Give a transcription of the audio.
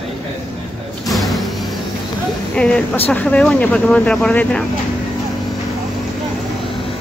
En el pasaje Begoña, porque hemos entrado por detrás.